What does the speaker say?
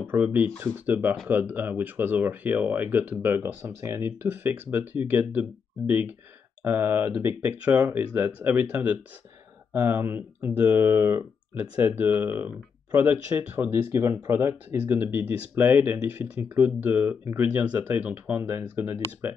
Probably it took the barcode which was over here, or I got a bug or something I need to fix, but you get the big picture is that every time that the, let's say the product sheet for this given product is going to be displayed, and if it includes the ingredients that I don't want, then it's going to display.